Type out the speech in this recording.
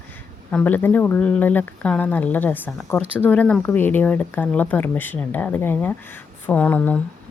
അമ്പലത്തിന്റെ ഉള്ളിലൊക്കെ കാണാൻ നല്ല രസമാണ്. കുറച്ച് ദൂരം നമുക്ക് വീഡിയോ എടുക്കാനുള്ള പെർമിഷൻ ഉണ്ട്. അത് കഴിഞ്ഞാൽ ഫോണൊന്നും